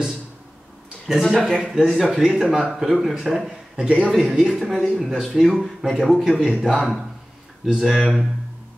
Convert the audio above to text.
Dat is iets dat ik geleerd heb, maar ik wil ook nog zeggen, ik heb heel veel geleerd in mijn leven, dat is vrij goed, maar ik heb ook heel veel gedaan. Dus.